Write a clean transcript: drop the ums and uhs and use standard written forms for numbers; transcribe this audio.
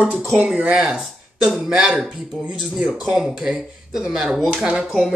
To comb your ass. Doesn't matter, people. You just need a comb, okay? Doesn't matter what kind of comb.